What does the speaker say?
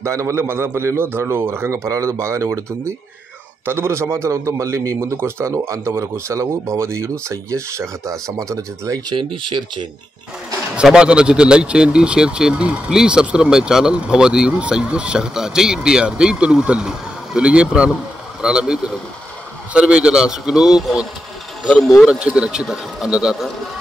దానివల్ల మదనపల్లిలో ధరలు రకంగా పర్వాలేదు, బాగానే పడుతుంది. తదుపరి సమాచారంతో మళ్ళీ మీ ముందుకు వస్తాను. అంతవరకు సెలవు. భవదీయుడు సయ్యద్ షహతా. సమాచారం చేతి లైక్ చేయండి, షేర్ చేయండి. సమాచారం చేతి లైక్ చేయండి, షేర్ చేయండి. Please subscribe my channel. భవదీయుడు Syed షహతా. జై ఎన్టీఆర్, జై తెలుగు తల్లి. తెలుగే ప్రాణం, ప్రాణమే తెలుగు. సర్వే జనా సుఖినో భవంతు. ధర్మో రక్షతి రక్షిత. అన్నదాత.